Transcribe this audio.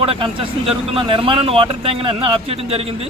కూడా కన్స్ట్రక్షన్ జరుగుతున్న నిర్మాణాన్ని వాటర్ ట్యాంక్ అన్ని ఆఫ్ చేయడం జరిగింది.